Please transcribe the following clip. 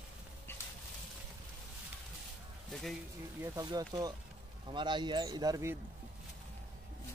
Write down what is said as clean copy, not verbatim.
देखिए ये सब जो है सो हमारा ही है। इधर भी।